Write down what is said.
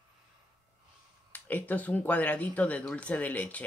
Esto es un cuadradito de dulce de leche.